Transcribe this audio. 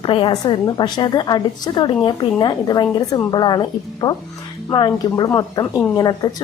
പ്രയാസമായിരുന്നു. പക്ഷേ അത് അടിച്ചു തുടങ്ങിയ പിന്നെ ഇത് ഭയങ്കര സിമ്പിളാണ്. ഇപ്പോൾ വാങ്ങിക്കുമ്പോൾ മൊത്തം ഇങ്ങനത്തെ.